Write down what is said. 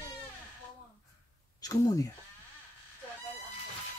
شكون منير؟